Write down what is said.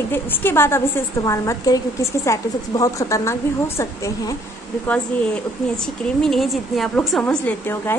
उसके बाद आप इसे इस्तेमाल मत करें क्योंकि इसके साइड इफ़ेक्ट्स बहुत ख़तरनाक भी हो सकते हैं, because ये उतनी अच्छी क्रीम ही नहीं है जितनी आप लोग समझ लेते हो गाइस।